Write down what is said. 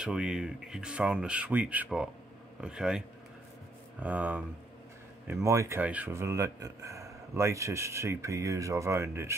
Until you found the sweet spot, okay? In my case, with the latest CPUs I've owned, it's